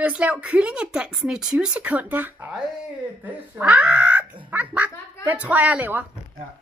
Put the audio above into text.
Lav kyllingedansen i 20 sekunder. Ej, det er sjovt. Det tror jeg, jeg laver. Ja.